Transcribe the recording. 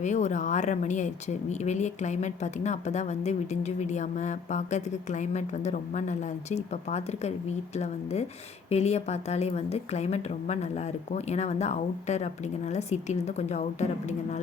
ஒரு 6:30 மணி ஆயிடுச்சு. வெளியே கிளைமேட் பார்த்திங்கன்னா அப்போ தான் வந்து விடிஞ்சு விடியாமல் பார்க்கறதுக்கு கிளைமேட் வந்து ரொம்ப நல்லா இருந்துச்சு. இப்போ பார்த்துருக்க வீட்டில் வந்து வெளியே பார்த்தாலே வந்து கிளைமேட் ரொம்ப நல்லா இருக்கும். ஏன்னா வந்து அவுட்டர் அப்படிங்கிறனால, சிட்டிலேருந்து கொஞ்சம் அவுட்டர் அப்படிங்கிறனால.